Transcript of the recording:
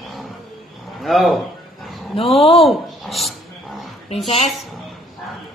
No. No! Shh. Princess?